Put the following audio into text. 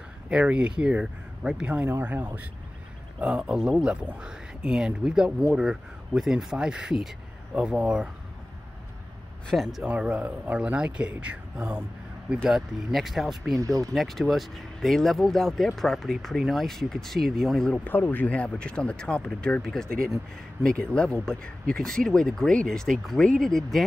Area here, right behind our house, a low level, and we've got water within 5 feet of our fence, our lanai cage. We've got the next house being built next to us. They leveled out their property pretty nice. You could see the only little puddles you have are just on the top of the dirt because they didn't make it level. But you can see the way the grade is. They graded it down.